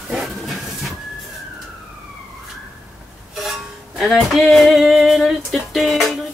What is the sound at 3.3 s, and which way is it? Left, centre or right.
Music, centre.